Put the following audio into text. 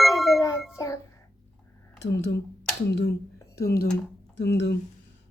Duracağım. Dum dum dum dum dum dum dum dum.